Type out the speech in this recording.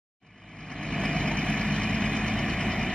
(no speech)